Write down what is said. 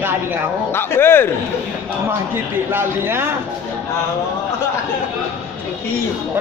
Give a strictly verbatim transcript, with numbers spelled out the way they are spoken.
Takbir. Masjid lalinya.